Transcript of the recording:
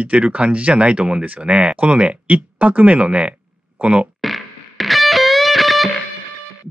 いてる感じじゃないと思うんですよね。このね、1拍目のね、この。